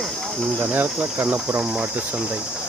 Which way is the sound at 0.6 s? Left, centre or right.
Right.